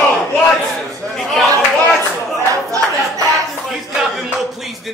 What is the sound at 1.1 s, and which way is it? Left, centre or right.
Speech, centre.